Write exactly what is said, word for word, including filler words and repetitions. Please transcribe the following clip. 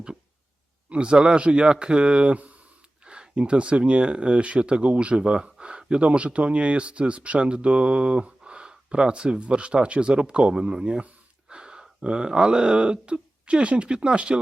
Zależy, jak intensywnie się tego używa. Wiadomo, że to nie jest sprzęt do pracy w warsztacie zarobkowym, no nie? Ale dziesięć piętnaście.